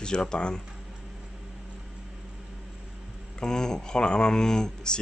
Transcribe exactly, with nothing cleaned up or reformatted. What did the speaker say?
黐住粒蛋。咁可能啱啱試。